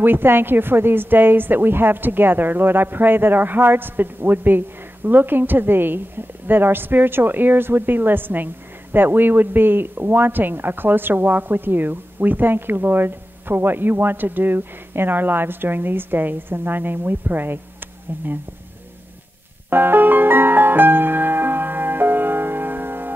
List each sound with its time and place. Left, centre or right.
0.0 s speech: right
19.7 s music: right